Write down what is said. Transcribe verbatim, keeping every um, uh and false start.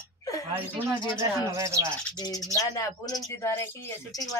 आज पूनम जी दर्शन हुए तो। ना ना पूनम जी तारे की शूटिंग।